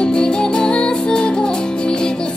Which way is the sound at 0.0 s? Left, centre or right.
Left.